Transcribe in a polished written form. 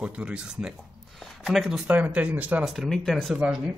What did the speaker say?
Който върви с него. Но нека да оставим тези неща настрани, те не са важни.